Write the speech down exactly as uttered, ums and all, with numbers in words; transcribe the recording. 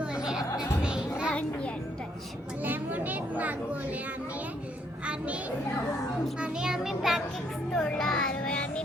आता प्यायला लेमोनेड मागवले आम्ही आणि आणि आम्ही पॅकेट स्टोरला आलोय आणि.